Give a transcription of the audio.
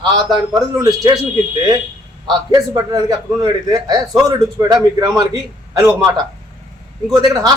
దాని పరిధిలో ఉండే స్టేషన్కి వెళ్తే ఆ కేసు పెట్టడానికి అక్కడ ఉన్న అడిగితే, అయ్యా సోమిరెడ్డి వచ్చిపోయాడా మీ గ్రామానికి అని ఒక మాట. ఇంకో దగ్గర.